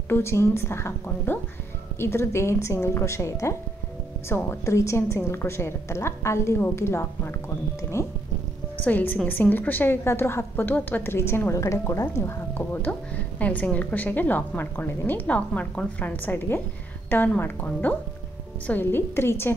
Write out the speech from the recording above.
2 ಚೈನ್ಸ್ನ ಹಾಕ್ಕೊಂಡು ಇದ್ರದ್ದು ಏನು ಸಿಂಗಲ್ ಕ್ರೋಶೆ ಇದೆ, so 3 chain single crochet ಇರುತ್ತಲ್ಲ, ಅಲ್ಲಿ ಹೋಗಿ ಲಾಕ್ ಮಾಡ್ಕೊತೀನಿ. ಸೊ ಇಲ್ಲಿ ಸಿಂಗಲ್ ಕ್ರೋಶೆಗಾದರೂ ಹಾಕ್ಬೋದು ಅಥವಾ 3 ಚೈನ್ ಒಳಗಡೆ ಕೂಡ ನೀವು ಹಾಕ್ಕೋಬೋದು. ನಾನು ಇಲ್ಲಿ ಸಿಂಗಲ್ ಕ್ರೋಶೆಗೆ ಲಾಕ್ ಮಾಡ್ಕೊಂಡಿದ್ದೀನಿ. ಲಾಕ್ ಮಾಡ್ಕೊಂಡು ಫ್ರಂಟ್ ಸೈಡ್ಗೆ ಟರ್ನ್ ಮಾಡಿಕೊಂಡು ಸೊ ಇಲ್ಲಿ 3 ಚೈನ್.